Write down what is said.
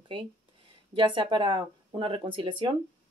¿Ok? Ya sea para una reconciliación.